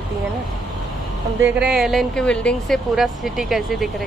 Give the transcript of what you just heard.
है ना। हम देख रहे हैं एलएन की बिल्डिंग से पूरा सिटी कैसे दिख रही।